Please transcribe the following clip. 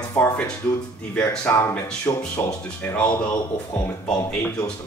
Wat Farfetch doet, die werkt samen met shops zoals dus Heraldo of gewoon met Palm Angels.